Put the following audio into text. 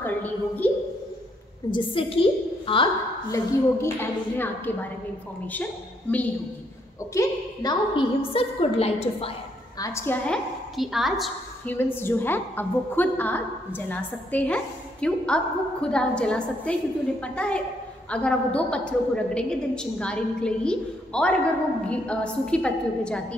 कर ली होगी जिससे कि आग लगी होगी एंड उन्हें आग के बारे में इंफॉर्मेशन मिली होगी। Okay, now he himself could light a fire. आज क्या है कि आज ह्यूमंस जो है अब वो खुद आग जला सकते हैं। क्यों अब वो खुद आग जला सकते हैं? क्योंकि उन्हें पता है अगर अब वो दो पत्थरों को रगड़ेंगे then चिंगारी निकलेगी, और अगर वो सूखी पत्तियों पे जाती।